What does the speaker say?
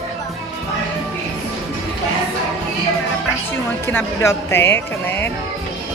Parte 1 aqui na biblioteca, né?